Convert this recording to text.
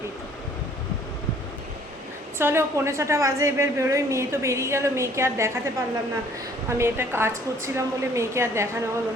চলো 5:45 বাজে, এবার বেরোই। মেয়ে তো বেরিয়ে গেল, মেয়েকে আর দেখাতে পারলাম না। আমি একটা কাজ করছিলাম বলে মেয়েকে আর দেখানো হলো।